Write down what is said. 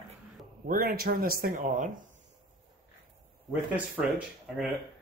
We're gonna turn this thing on with this fridge. I'm gonna